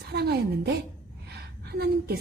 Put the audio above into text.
사랑하였는데 하나님께서